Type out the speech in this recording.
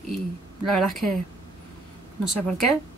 Y la verdad es que no sé por qué.